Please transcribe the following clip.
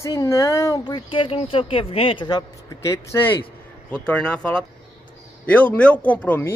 Assim não, por que que não sei o que? Gente, eu já expliquei pra vocês. Vou tornar a falar. Meu compromisso.